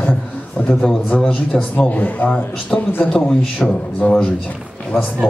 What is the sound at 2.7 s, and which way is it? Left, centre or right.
A man's voice, centre.